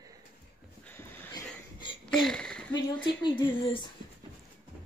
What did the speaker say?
Videotape me do this.